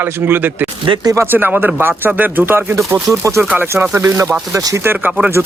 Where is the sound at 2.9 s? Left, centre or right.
Right.